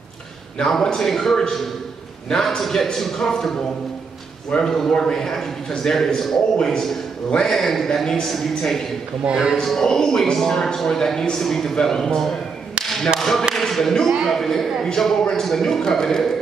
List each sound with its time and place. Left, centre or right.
0.6 s a man's voice: centre
4.6 s a man's voice: centre
7.5 s a man's voice: centre
9.3 s a man's voice: centre
9.6 s a man's voice: centre